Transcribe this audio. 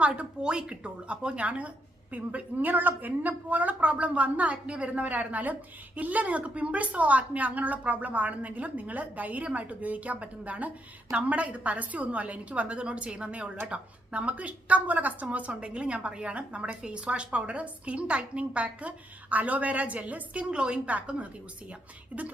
പോയി കിട്ടുള്ളൂ. അപ്പോൾ ഞാൻ പിമ്പിൾ ഇങ്ങനെയുള്ള എന്നെ പോലുള്ള പ്രോബ്ലം വന്ന ആക്നെ വരുന്നവരായിരുന്നാലും ഇല്ല, നിങ്ങൾക്ക് പിമ്പിൾസോ ആക്നെ അങ്ങനെയുള്ള പ്രോബ്ലം ആണെന്നെങ്കിലും നിങ്ങൾ ധൈര്യമായിട്ട് ഉപയോഗിക്കാൻ പറ്റുന്നതാണ്. നമ്മുടെ ഇത് പരസ്യമൊന്നുമല്ല, എനിക്ക് വന്നതിനോട് ചെയ്യുന്നതേ ഉള്ളൂ കേട്ടോ. നമുക്ക് ഇഷ്ടം പോലെ കസ്റ്റമേഴ്സ് ഉണ്ടെങ്കിലും ഞാൻ പറയുകയാണ്, നമ്മുടെ face wash powder, skin tightening pack, aloe vera gel, skin glowing pack നിങ്ങൾക്ക് യൂസ് ചെയ്യാം. ഇത്.